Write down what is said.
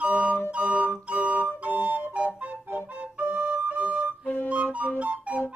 (no speech)